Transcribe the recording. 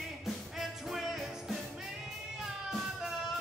And twisted me. I love.